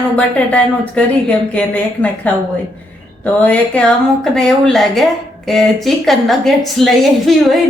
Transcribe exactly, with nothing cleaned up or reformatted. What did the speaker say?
બટેટાનું જ કરી, કેમ કે એને એકને ખાવું હોય તો. એક અમુકને એવું લાગે કે ચિકન નગેટ્સ લઈ આવી હોય.